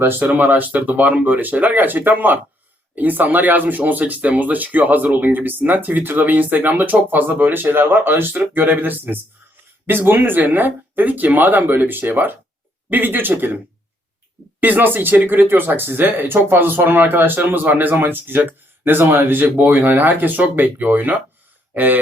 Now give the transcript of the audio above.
Arkadaşlarım araştırdı, var mı böyle şeyler? Gerçekten var. İnsanlar yazmış 18 Temmuz'da çıkıyor, hazır olun gibisinden. Twitter'da ve Instagram'da çok fazla böyle şeyler var. Araştırıp görebilirsiniz. Biz bunun üzerine dedik ki madem böyle bir şey var, bir video çekelim. Biz nasıl içerik üretiyorsak size, çok fazla soran arkadaşlarımız var. Ne zaman çıkacak, ne zaman edecek bu oyun? Hani herkes çok bekliyor oyunu.